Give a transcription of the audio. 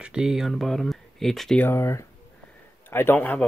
HD on the bottom, HDR. I don't have a